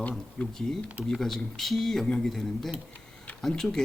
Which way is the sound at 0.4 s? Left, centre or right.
Left.